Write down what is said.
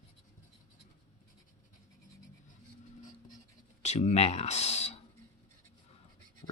to mass.